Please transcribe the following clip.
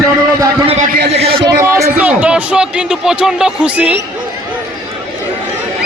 অনুরোধ, এখনো বাকি আছে খেলা, তোমরা বাইরে সমস্ত এসো। দর্শক কিন্তু প্রচন্ড খুশি।